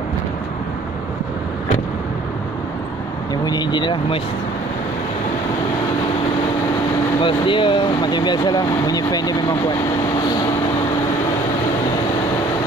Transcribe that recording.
Yang bunyi enjin dia lah, Merc. Merc dia macam biasalah, bunyi fan dia memang kuat.